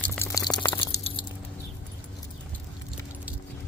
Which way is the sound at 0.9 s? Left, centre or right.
Left.